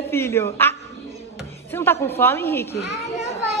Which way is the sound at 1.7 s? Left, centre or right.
Centre.